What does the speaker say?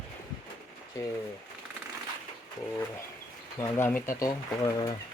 Kasi so, mga gamit na to for